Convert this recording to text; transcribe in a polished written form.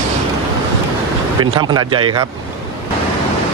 เป็นถ้ำขนาดใหญ่ครับ